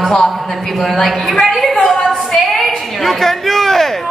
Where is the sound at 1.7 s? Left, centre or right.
Centre.